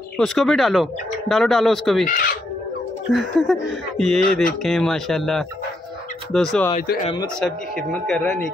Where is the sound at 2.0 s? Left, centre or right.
Left.